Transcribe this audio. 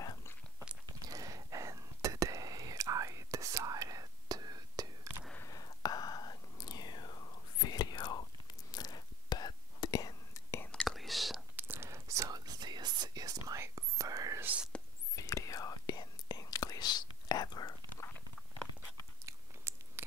And today I decided to do a new video, but in English. So this is my first video in English ever.